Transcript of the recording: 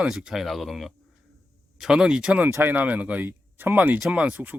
원씩 차이 나거든요. 1,000원, 2,000원 차이 나면 거의 1,000만 원, 2,000만 원 쑥쑥.